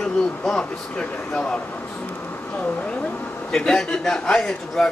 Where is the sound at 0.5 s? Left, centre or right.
Centre.